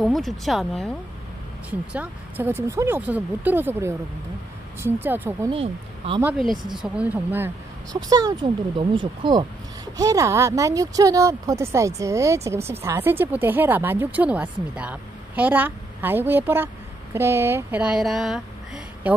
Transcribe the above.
너무 좋지 않아요? 진짜? 제가 지금 손이 없어서 못 들어서 그래요, 여러분들. 진짜 저거는 아마빌리스 저거는 정말 속상할 정도로 너무 좋고, 헤라 16,000원 포트 사이즈 지금 14cm 포트에 헤라 16,000원 왔습니다. 헤라 아이고 예뻐라. 그래 헤라 헤라.